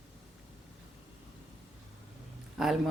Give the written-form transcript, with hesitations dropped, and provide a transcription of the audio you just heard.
Almost.